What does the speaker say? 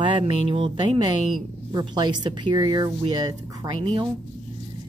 Lab manual, they may replace superior with cranial.